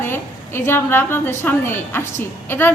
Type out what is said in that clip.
এই যে আমরা আপনাদের সামনে আসছি, এটা।